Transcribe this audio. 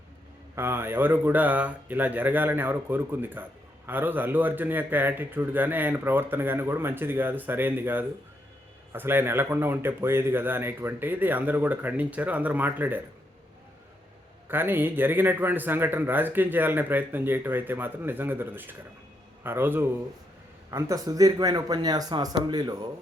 ఎవరు కూడా ఇలా జరగాలని ఎవరు కోరుకుంది కాదు. ఆ రోజు అల్లు అర్జున్ యొక్క యాటిట్యూడ్ కానీ ఆయన ప్రవర్తన కానీ కూడా మంచిది కాదు, సరైనది కాదు. అసలు ఆయన వెళ్లకుండా ఉంటే పోయేది కదా అనేటువంటిది అందరూ కూడా ఖండించారు, అందరూ మాట్లాడారు. కానీ జరిగినటువంటి సంఘటన రాజకీయం చేయాలనే ప్రయత్నం చేయటం అయితే మాత్రం నిజంగా దురదృష్టకరం. ఆ రోజు అంత సుదీర్ఘమైన ఉపన్యాసం అసెంబ్లీలో.